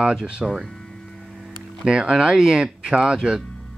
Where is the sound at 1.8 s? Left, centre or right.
Centre.